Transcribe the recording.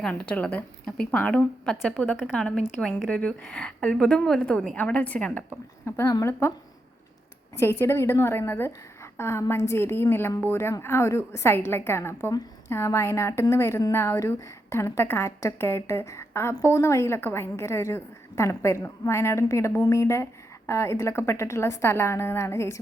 കണ്ടിട്ടുള്ളത്. അപ്പോൾ ഈ പാടവും പച്ചപ്പും ഇതൊക്കെ കാണുമ്പോൾ എനിക്ക് ഭയങ്കര ഒരു അത്ഭുതം പോലെ തോന്നി അവിടെ വെച്ച് കണ്ടപ്പം. അപ്പോൾ നമ്മളിപ്പം ചേച്ചിയുടെ വീടെന്ന് പറയുന്നത് മഞ്ചേരി, നിലമ്പൂർ ആ ഒരു സൈഡിലേക്കാണ്. അപ്പം വയനാട്ടിൽ നിന്ന് വരുന്ന ആ ഒരു തണുത്ത കാറ്റൊക്കെ ആയിട്ട് പോകുന്ന വഴിയിലൊക്കെ ഭയങ്കര ഒരു തണുപ്പായിരുന്നു. വയനാടൻ പീഠഭൂമിയുടെ ഇതിലൊക്കെ പെട്ടിട്ടുള്ള സ്ഥലമാണ് എന്നാണ് ചേച്ചി.